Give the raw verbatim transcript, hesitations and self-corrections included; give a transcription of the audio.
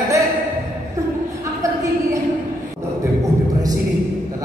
Aku penting ya. Oh, depresi nih.